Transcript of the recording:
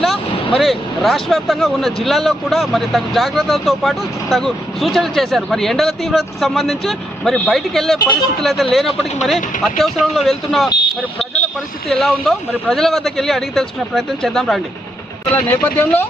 మరి రాష్ట్ర వ్యాప్తంగా ఉన్న జిల్లాల్లో కూడా మరి తగు జాగ్రత్తలతో పాటు తగు సూచనలు చేశారు. మరి ఎండల తీవ్రతకు సంబంధించి మరి బయటికి వెళ్ళే పరిస్థితులు అయితే లేనప్పటికీ మరి అత్యవసరంలో వెళ్తున్న మరి ప్రజల పరిస్థితి ఎలా ఉందో మరి ప్రజల వద్దకు వెళ్ళి అడిగి తెలుసుకునే ప్రయత్నం చేద్దాం రండి. నేపథ్యంలో.